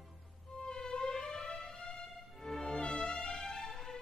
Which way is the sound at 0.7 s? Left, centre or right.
Left.